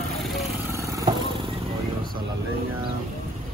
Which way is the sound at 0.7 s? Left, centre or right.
Centre.